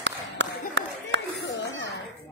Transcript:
Very cool, huh?